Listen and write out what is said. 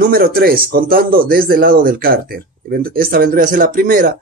Número 3, contando desde el lado del cárter. Esta vendría a ser la primera.